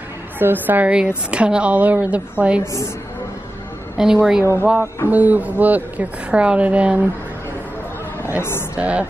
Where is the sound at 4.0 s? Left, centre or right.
Centre.